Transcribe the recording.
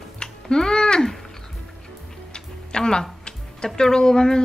짱맛. 짭조름하면서.